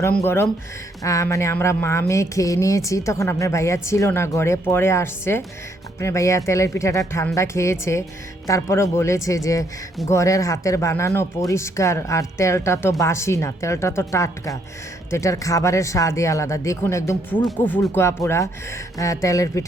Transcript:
গরম গরম মানে আমরা মা মেয়ে খেয়ে নিয়েছি। তখন আপনার ভাইয়া ছিল না ঘরে, পরে আসছে। আপনার ভাইয়া তেলের পিঠাটা ঠান্ডা খেয়েছে, তারপরেও বলেছে যে ঘরের হাতের বানানো পরিষ্কার, আর তেলটা তো বাসি না, তেলটা তো টাটকা, তো এটার খাবারের স্বাদই আলাদা। দেখুন একদম ফুলকো ফুলকো আপুরা তেলের পিঠা।